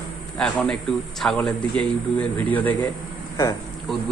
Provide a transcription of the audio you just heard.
এখন একটু ছাগলের দিকে ইউটিউবের ভিডিও দেখে। হ্যাঁ।